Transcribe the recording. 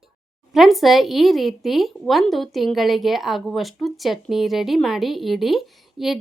Friends, ಈ ರೀತಿ ಒಂದು ತಿಂಗಳಿಗೆ ಆಗುವಷ್ಟು ಚಟ್ನಿ ರೆಡಿ ಮಾಡಿ ಇಡಿ. ಈ.